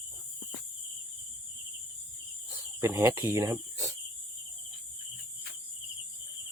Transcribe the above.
เป็นแหทีนะครับ